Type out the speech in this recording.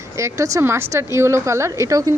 একটা হচ্ছে mustard yellow colour, এটাও কিন্তু।